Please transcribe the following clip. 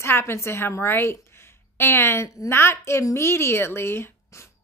Happened to him, right? And not immediately.